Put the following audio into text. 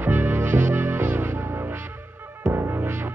(no speech)